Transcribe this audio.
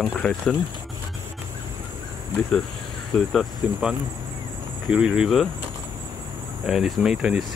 Crescent. This is Seletar Simpang, Kiri River, and it's May 26.